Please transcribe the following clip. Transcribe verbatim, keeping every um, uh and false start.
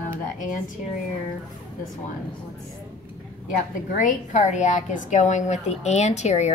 The anterior, this one. Let's, yep, the great cardiac is going with the anterior.